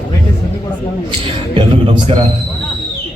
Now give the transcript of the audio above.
ಎಲ್ರಿಗೂ ನಮಸ್ಕಾರ.